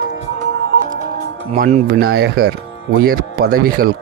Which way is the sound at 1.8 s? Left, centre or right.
Right.